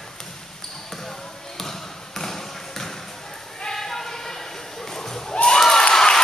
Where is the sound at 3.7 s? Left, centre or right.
Centre.